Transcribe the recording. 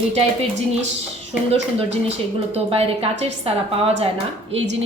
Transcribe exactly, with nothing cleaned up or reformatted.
এই টাইপের জিনিস, সুন্দর সুন্দর জিনিস, এগুলো তো বাইরে কাচের ছাড়া পাওয়া যায় না। এই জিনিস।